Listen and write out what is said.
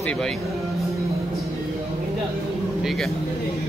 भाई ठीक है।